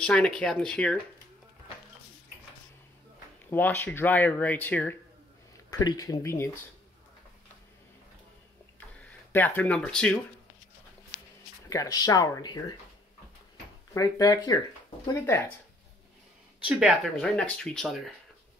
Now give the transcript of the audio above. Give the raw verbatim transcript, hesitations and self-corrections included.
China cabinet here. Washer dryer right here. Pretty convenient. Bathroom number two. Got a shower in here. Right back here. Look at that. Two bathrooms right next to each other.